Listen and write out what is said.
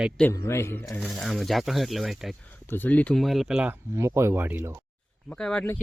Tight તે મને Y છે અને આમાં ઝાકળ છે એટલે વાય ટાઈટ. તો જલ્દીથી હું પહેલાં મકાઈ વાઢી લઉં. મકાઈ વાઢ નાખી.